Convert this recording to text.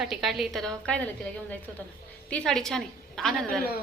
साठी काढली तर काय झालं, तिला घेऊन जायचं होतं ना. ती साडी छान आहे, आणा ना जरा.